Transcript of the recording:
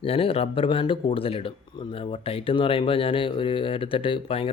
ഞാൻ rubber band കൂടുതലിടും. Tight എന്ന് പറയുമ്പോൾ ഞാൻ ഒരു എടുത്തിട്ട് ഭയങ്കര.